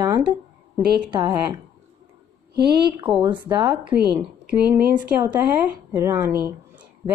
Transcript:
चांद देखता है। He calls the queen. Queen means क्या होता है? रानी।